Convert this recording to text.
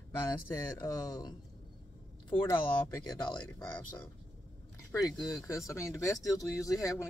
Minus that $4 off, make it $1.85. So it's pretty good because, I mean, the best deals we usually have when